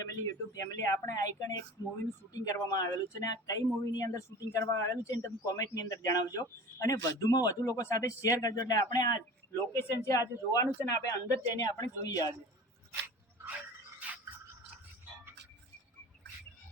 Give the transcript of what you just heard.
Family, YouTube family, આપણે આઈકણ એક મૂવીનું shooting કરવામાં આવેલું છે અને આ કઈ મૂવીની અંદર શૂટિંગ કરવામાં આવેલું છે ને તમે કોમેન્ટની અંદર જણાવજો અને વધુમાં વધુ લોકો સાથે શેર કરજો. એટલે આપણે આ લોકેશન છે આજે જોવાનું છે ને આપણે અંદર જઈને આપણે જોઈએ આજે.